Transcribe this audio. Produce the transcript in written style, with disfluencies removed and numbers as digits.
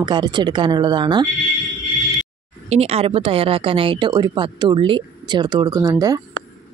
നമുക്ക് അരച്ചെടുക്കാനുള്ളതാണ്. ഇനി അരപ്പ് തയ്യാറാക്കാനായിട്ട് ഒരു 10 ഉള്ളി ചേർത്ത് കൊടുക്കുന്നുണ്ട്.